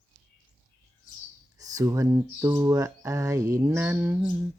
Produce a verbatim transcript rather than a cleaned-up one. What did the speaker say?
ส่วนตัวอ้ายนั้น